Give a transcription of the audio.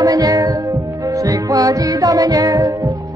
Mnie, przychodzi do mnie.